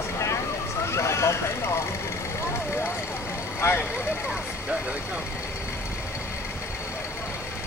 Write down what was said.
All right. Yeah, here they come.